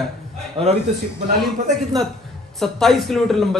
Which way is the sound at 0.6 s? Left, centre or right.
Centre.